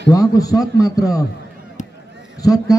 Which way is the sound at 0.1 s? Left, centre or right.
Centre.